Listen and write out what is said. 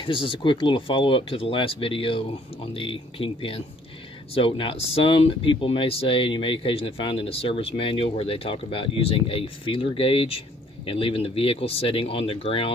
This is a quick little follow-up to the last video on the Kingpin. So now some people may say, and you may occasionally find in the service manual where they talk about using a feeler gauge and leaving the vehicle setting on the ground.